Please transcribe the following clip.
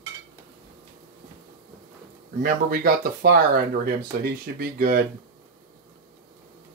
Remember, we got the fire under him, so he should be good.